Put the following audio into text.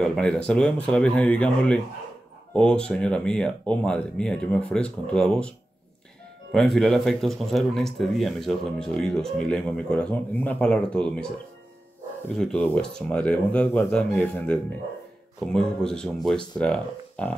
Valvanera. Saludemos a la Virgen y digámosle: oh Señora mía, oh Madre mía, yo me ofrezco en toda vos. Para mi filial afecto os consagro en este día mis ojos, mis oídos, mi lengua, mi corazón, en una palabra todo mi ser. Yo soy todo vuestro, Madre de bondad, guardadme y defendedme, como hijo y posesión vuestra.